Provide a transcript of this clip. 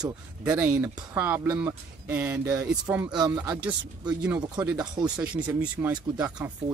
So that ain't a problem. And it's from, I just, you know, recorded the whole session. It's at musicmindschool.com/